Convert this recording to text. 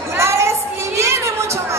Y viene mucho más.